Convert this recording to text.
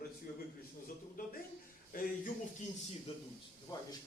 Працює виключно за трудодень, йому в кінці дадуть два мішка.